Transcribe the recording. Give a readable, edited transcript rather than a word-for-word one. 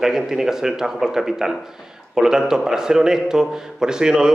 Alguien tiene que hacer el trabajo para el capital. Por lo tanto, para ser honesto, por eso yo no veo